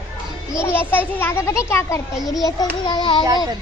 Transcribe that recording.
ये रिहर्सल से ज़्यादा पता है क्या करता है? ये रिहर्सल से ज़्यादा।